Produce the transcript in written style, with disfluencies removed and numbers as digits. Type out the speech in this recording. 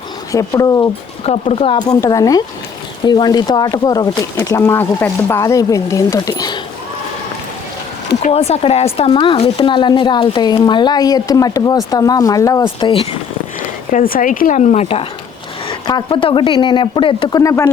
ఎప్పుడు కప్పుడు ఆపు ఉంటుందని. ఇదిగోండి ఈ తోటకూర ఒకటి ఇట్లా మాకు పెద్ద బాధ అయిపోయింది దీంతో. కోసి అక్కడ వేస్తామా, విత్తనాలన్నీ రాలుతాయి, మళ్ళీ అవి ఎత్తి మట్టి పోస్తామా, మళ్ళీ వస్తాయి. అది సైకిల్ అనమాట. కాకపోతే ఒకటి, నేను ఎప్పుడు ఎత్తుకునే పని.